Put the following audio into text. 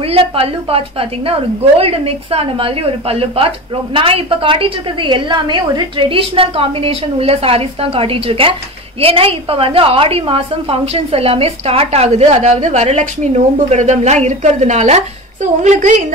உள்ள பல்லு பார்ட் பாத்தீங்கன்னா ஒரு கோல்டு மிக்ஸ் ஆன மாதிரி ஒரு பல்லு பார்ட். நான் இப்ப காட்டிட்டு இருக்கிறது எல்லாமே ஒரு ட்ரெடிஷ்னல் காம்பினேஷன் உள்ள சாரீஸ் தான் காட்டிட்டு இருக்கேன். ஏன்னா இப்ப வந்து ஆடி மாசம் ஃபங்க்ஷன்ஸ் எல்லாமே ஸ்டார்ட் ஆகுது. அதாவது வரலட்சுமி நோன்பு விரதம்லாம் இருக்கிறதுனால ஸோ உங்களுக்கு இந்த